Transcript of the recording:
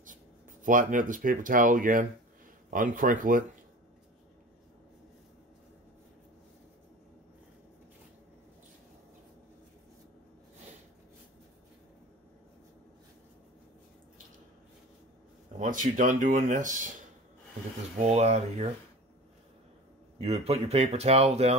Flatten out this paper towel again, uncrinkle it. And once you're done doing this, get this bowl out of here. You would put your paper towel down.